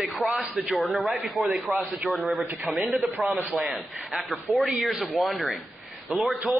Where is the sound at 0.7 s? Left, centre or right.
Centre.